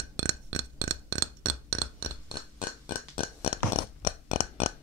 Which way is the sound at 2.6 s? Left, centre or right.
Left.